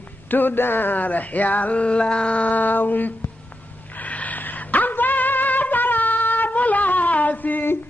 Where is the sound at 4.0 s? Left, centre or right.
Left.